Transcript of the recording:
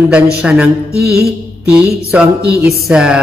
Sinundan siya ng E, T. So, ang E is